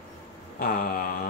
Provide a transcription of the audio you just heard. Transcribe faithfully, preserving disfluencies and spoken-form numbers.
Ah.